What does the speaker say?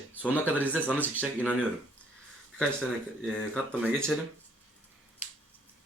Sonuna kadar izle, sana çıkacak, inanıyorum. Birkaç tane katlamaya geçelim.